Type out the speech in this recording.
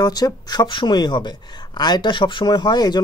হচ্ছে সবসময়ই হবে, আয়টা সবসময় হয়, এই জন্য।